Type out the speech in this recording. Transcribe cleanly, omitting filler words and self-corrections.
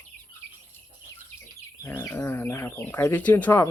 นะครับผมใครที่ชื่นชอบ